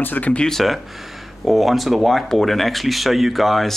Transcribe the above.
Onto the computer or onto the whiteboard and actually show you guys.